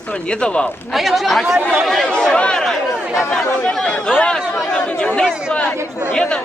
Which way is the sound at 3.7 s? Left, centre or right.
Centre.